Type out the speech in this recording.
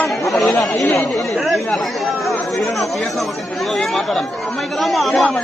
మాట్లాడాం.